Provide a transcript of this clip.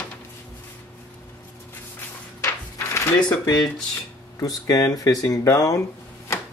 Place a page to scan facing down.